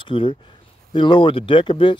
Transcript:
Scooter. They lowered the deck a bit.